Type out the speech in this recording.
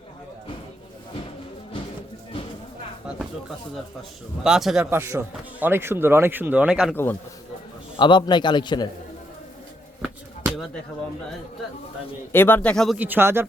মাত্র 5500। 5500। অনেক সুন্দর, অনেক সুন্দর, অনেক আনকমন, অভাব নাই কালেকশনের। এবার দেখাবো আমরা একটা দামি। এবার দেখাবো কি 6000।